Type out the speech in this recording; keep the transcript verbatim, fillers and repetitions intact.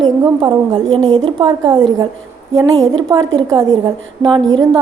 எங்கும் பரவுங்கள். என்னை எதிர்பார்க்காதீர்கள். என்னை எதிர்பார்த்திருக்காதீர்கள். நான் இருந்தாலும்.